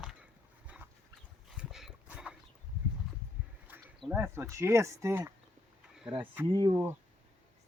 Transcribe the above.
Колесо чисте, красиво.